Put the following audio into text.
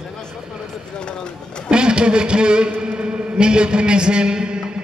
Ülkedeki milletimizin